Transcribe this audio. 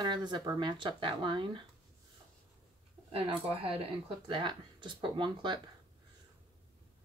Center of the zipper, match up that line. And I'll go ahead and clip that. Just put one clip.